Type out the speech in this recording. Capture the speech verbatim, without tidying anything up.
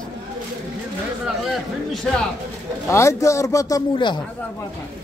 عاد رباطه مولاها.